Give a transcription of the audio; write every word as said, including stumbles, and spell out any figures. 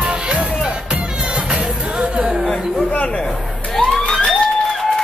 Hey, go down there.